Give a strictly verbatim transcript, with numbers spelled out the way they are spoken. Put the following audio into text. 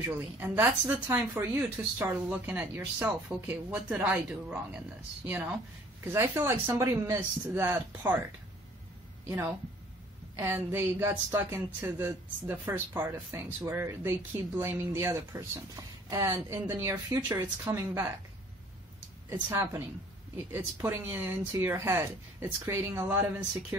Usually. And that's the time for you to start looking at yourself. Okay, what did I do wrong in this? You know? Because I feel like somebody missed that part, you know? And they got stuck into the, the first part of things where they keep blaming the other person. And in the near future, it's coming back. It's happening. It's putting it into your head. It's creating a lot of insecurity.